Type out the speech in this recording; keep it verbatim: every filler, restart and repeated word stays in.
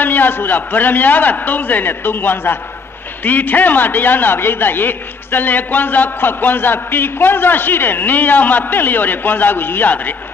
မြားဆိုတာ ဗရမ ्या ကသုံးဆယ်နဲ့သုံးကွမ်းစား။ ဒီထဲမှာ တရားနာပရိသတ်ရေ စလေကွမ်းစား ခွက်ကွမ်းစား ပြည်ကွမ်းစားရှိတဲ့နေရာမှာ တင့်လျော်တဲ့ကွမ်းစားကိုယူရတယ်။